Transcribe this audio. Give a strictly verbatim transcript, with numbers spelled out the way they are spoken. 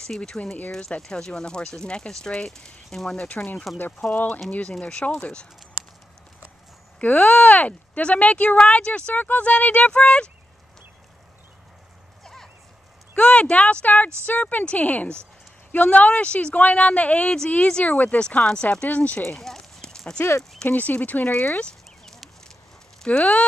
See between the ears, that tells you when the horse's neck is straight and when they're turning from their poll and using their shoulders. Good. Does it make you ride your circles any different? Yes. Good. Now start serpentines. You'll notice she's going on the aids easier with this concept, isn't she? Yes. That's it. Can you see between her ears? Good.